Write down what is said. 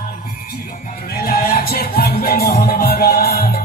চিরকাল রেলায় আছে, থাকবে মোহনবাগান।